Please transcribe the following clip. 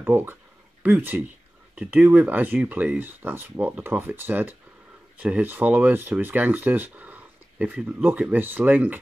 Book, booty, to do with as you please. That's what the Prophet said to his followers, to his gangsters. If you look at this link,